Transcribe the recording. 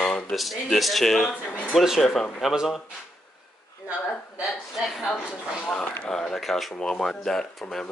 This chair. What is chair from? Amazon? No, that couch is from Walmart. All right, that couch from Walmart. That from Amazon.